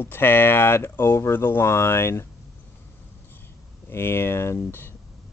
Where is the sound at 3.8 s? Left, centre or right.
Left.